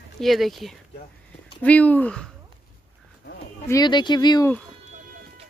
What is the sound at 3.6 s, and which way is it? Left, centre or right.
Speech, centre.